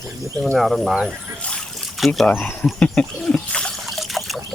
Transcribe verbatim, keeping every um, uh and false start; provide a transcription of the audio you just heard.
মানে আরো নাই। কি কয়?